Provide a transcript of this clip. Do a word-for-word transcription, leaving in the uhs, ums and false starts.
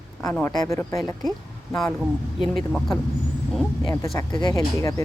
ఆ నూట యాభై రూపాయలకి నాలుగు ఎనిమిది మొక్కలు ఎంత చక్కగా హెల్తీగా.